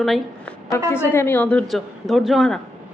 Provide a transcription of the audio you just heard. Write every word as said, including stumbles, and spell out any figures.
নাই, সব কিছুতে আমি অধৈর্য, ধৈর্য হারা।